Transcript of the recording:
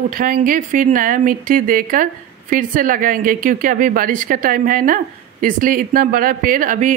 उठाएंगे, फिर नया मिट्टी देकर फिर से लगाएंगे, क्योंकि अभी बारिश का टाइम है ना, इसलिए इतना बड़ा पेड़ अभी।